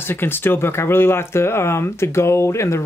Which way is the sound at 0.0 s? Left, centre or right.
Left.